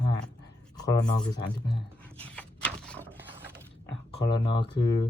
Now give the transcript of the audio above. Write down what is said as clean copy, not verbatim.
5คอรนอคือ35อ่ะคอรนอคือ